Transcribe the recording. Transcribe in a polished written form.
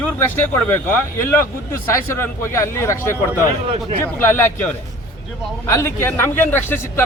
ಇವ್ರಿಗೆ ರಕ್ಷಣೆ ಕೊಡಬೇಕು. ಎಲ್ಲೋ ಗುದ್ದು ಸಾಯಿಸಿರೋ ಅನ್ಕೋಗಿ ಅಲ್ಲಿ ರಕ್ಷಣೆ ಕೊಡ್ತಾವ್ರೆ. ಜೀಪ್ಗಳು ಅಲ್ಲಿ ಹಾಕ್ಯವ್ರೆ. ಅಲ್ಲಿಗೆ ನಮ್ಗೇನ್ ರಕ್ಷಣೆ ಸಿಗ್ತಾ?